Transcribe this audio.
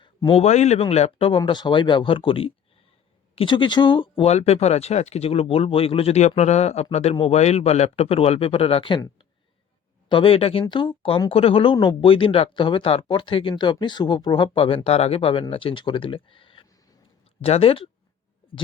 Mobile এবং laptop আমরা সবাই ব্যবহার করি। কিছু কিছু ওয়ালপেপার আছে, আজকে যেগুলো বলবো, এগুলো যদি আপনারা আপনাদের মোবাইল বা ল্যাপটপের ওয়ালপেপারে রাখেন, তবে এটা কিন্তু কম করে হলেও 90 দিন রাখতে হবে, তারপর থেকে কিন্তু আপনি শুভ প্রভাব পাবেন, তার আগে পাবেন না চেঞ্জ করে দিলে। যাদের